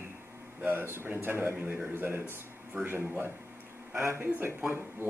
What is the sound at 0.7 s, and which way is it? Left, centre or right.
A man's voice, right.